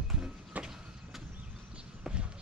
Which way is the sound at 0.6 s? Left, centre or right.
Centre.